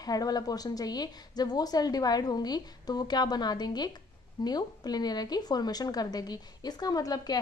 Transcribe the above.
Head वाला portion चाहिए। जब वो सेल डिवाइड होंगी तो वो क्या बना देंगे, एक न्यू प्लेनेरिया की फॉर्मेशन कर देगी। इसका मतलब क्या